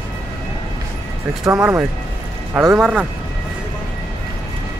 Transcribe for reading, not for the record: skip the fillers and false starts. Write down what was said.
Extra मार मग, आडवे मार ना.